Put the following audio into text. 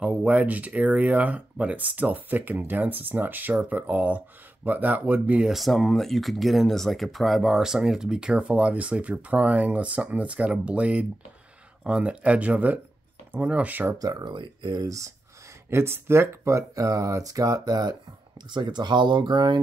a wedged area, but it's still thick and dense. It's not sharp at all. But that would be something that you could get in as like a pry bar or something. You have to be careful, obviously, if you're prying with something that's got a blade on the edge of it. I wonder how sharp that really is. It's thick, but it's got that, looks like it's a hollow grind.